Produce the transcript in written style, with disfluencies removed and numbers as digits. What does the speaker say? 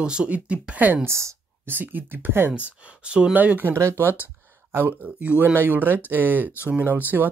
So it depends. You see, it depends. So now you can write what? When I will write, so I mean, I will say what?